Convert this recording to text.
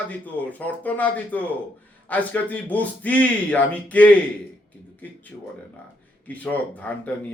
দিত, শর্ত না দিত, আজকে তুই বুঝতি আমি কে। কিন্তু কিচ্ছু বলে না। কৃষক ধানটা নিয়ে।